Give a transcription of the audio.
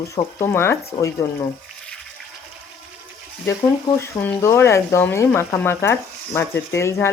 শক্ত মাছ, ওই জন্য। দেখুন খুব সুন্দর একদমই মাখা মাখা মাছের তেল ঝাল।